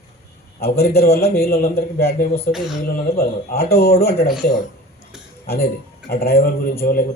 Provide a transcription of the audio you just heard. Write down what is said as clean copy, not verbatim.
ఆ ఒకరిద్దరి వల్ల మిగిలిన వాళ్ళందరికీ బ్యాడ్ నేమ్ వస్తుంది, మిగిలిన వాళ్ళందరూ బదనాం. ఆటో వాడు అంటాడు అంతే వాడు అనేది, ఆ డ్రైవర్ గురించో లేకపోతే.